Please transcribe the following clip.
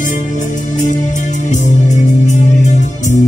(no speech)